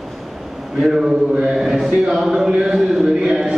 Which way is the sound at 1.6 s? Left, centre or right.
Centre.